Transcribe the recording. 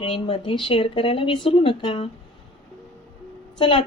मैत्रिणींमध्ये share करायला विसरू नका. चला.